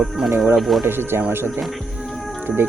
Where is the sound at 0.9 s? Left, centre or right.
Right.